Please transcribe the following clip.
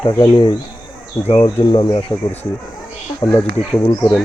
টাকা নিয়েই যাওয়ার জন্য আমি আশা করছি, আল্লাহ যদি কবুল করেন।